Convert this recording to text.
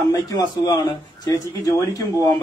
അമ്മയ്ക്കും അസുഖമാണ്, ചേച്ചിക്ക് ജോലിക്കും പോകാൻ.